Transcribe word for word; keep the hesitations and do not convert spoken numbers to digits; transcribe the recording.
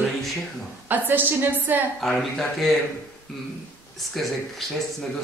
Není všechno. А це ще не все. Ale my také mm, skrze křest jsme.